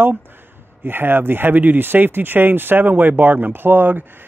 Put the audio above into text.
You have the heavy-duty safety chain, 7-way Bargman plug.